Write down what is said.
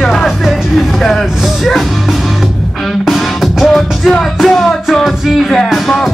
こっちは超調子いいぜ。もう。